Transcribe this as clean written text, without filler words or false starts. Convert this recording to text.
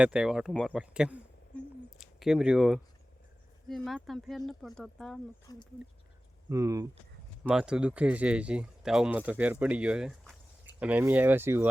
તે વાટો મારવા કેમ કેમ રહ્યો? જે માથામાં ફેર ન પડતો, તાવનો ફેર પડી. માથું દુખે છે હજી, તાવમાં તો ફેર પડી ગયો છે. અને એમ આવ્યા છીએ.